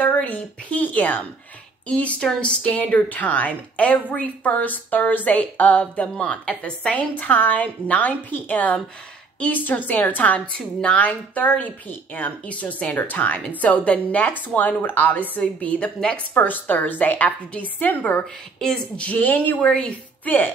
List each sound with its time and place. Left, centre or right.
0.0 s a woman's voice: left
10.4 s a woman's voice: left
11.0 s a woman's voice: left
12.9 s a woman's voice: left
15.4 s a woman's voice: left
16.3 s a woman's voice: left
18.9 s a woman's voice: left
20.2 s a woman's voice: left